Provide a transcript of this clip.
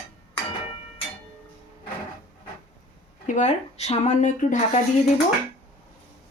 এবার সামান্য একটু ঢাকা দিয়ে দেব।